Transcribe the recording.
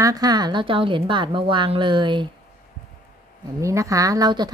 ค่ะเราจะเอาเหรียญบาทมาวางเลย แบบนี้นะคะเราจะ